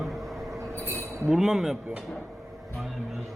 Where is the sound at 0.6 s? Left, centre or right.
Right.